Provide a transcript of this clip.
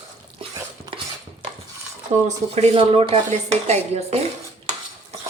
તો સુખડીનો લોટ આપણે શેકાઈ ગયો છે.